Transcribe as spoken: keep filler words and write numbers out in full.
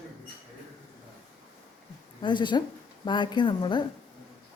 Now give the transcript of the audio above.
അതിനുശേഷം ബാക്കി നമ്മൾ.